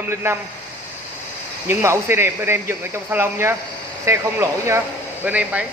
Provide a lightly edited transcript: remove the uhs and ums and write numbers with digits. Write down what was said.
Những mẫu xe đẹp bên em dựng ở trong salon nhá. Xe không lỗi nhá. Bên em bán.